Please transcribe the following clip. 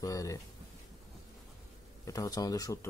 Square এ। এটা হচ্ছে আমাদের সূত্র।